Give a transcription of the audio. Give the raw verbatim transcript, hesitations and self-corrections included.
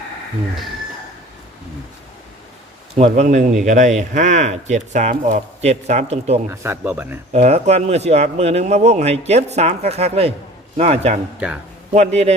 อืม งวดวันหนึ่งนี่ก็ได้ห้าเจ็ดสามออกเจ็ดสามตรง สัตว์บ่บัดนะ ๆ เออก่อนมือสิออกมือหนึ่งมาวงให้เจ็ดสามคักๆเลยน่าอาจารย์ จ้า งวดนี้ได้